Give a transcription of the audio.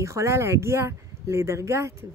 יכולה להגיע לדרגת.